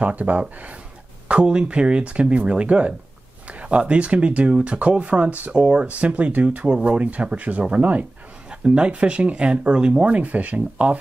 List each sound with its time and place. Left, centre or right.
0.0 s speech: right
1.3 s speech: right
6.6 s speech: right
8.5 s speech: right
10.0 s speech: right